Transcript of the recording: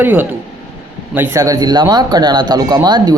કર્યું હતું. મહીસાગર જિલ્લામાં કડાણા તાલુકામાં.